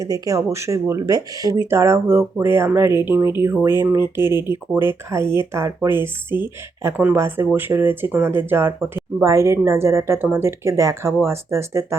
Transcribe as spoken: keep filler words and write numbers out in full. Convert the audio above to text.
দেখে অবশ্যই বলবে। খুবই তাড়াহুড়ো করে আমরা রেডিমেডি হয়ে মেয়েকে রেডি করে খাইয়ে তারপরে এসছি। এখন বাসে বসে রয়েছি। তোমাদের যাওয়ার পথে বাইরের নাজারাটা তোমাদেরকে দেখাবো আস্তে আস্তে।